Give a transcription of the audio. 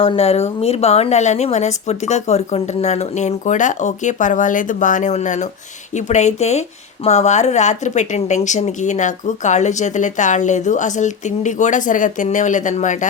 ఉన్నారు? మీరు బాగుండాలని మనస్ఫూర్తిగా కోరుకుంటున్నాను. నేను కూడా ఓకే, పర్వాలేదు, బాగానే ఉన్నాను. ఇప్పుడైతే మా వారు రాత్రి పెట్టిన టెన్షన్కి నాకు కాళ్ళు చేతులైతే ఆడలేదు. అసలు తిండి కూడా సరిగా తినేవలేదన్నమాట.